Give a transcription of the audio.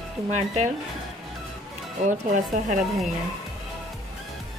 टमाटर और थोड़ा सा हरा धनिया।